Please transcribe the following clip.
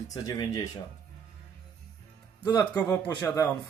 C90. Dodatkowo posiada on